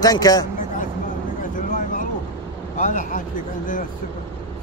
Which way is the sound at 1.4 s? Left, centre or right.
Left.